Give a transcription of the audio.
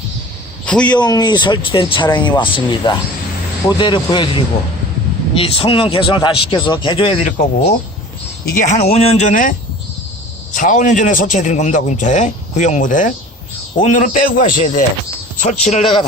구형이 설치된 차량이 왔습니다. 그대로 보여드리고 이 성능 개선을 다 시켜서 개조해 드릴 거고, 이게 한 5년 전에 4, 5년 전에 설치해 드린 겁니다. 고객님, 구형 모델. 오늘은 빼고 가셔야 돼. 설치를 내가.